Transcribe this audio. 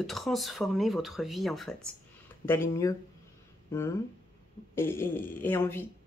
Transformer votre vie en fait, d'aller mieux. Et envie.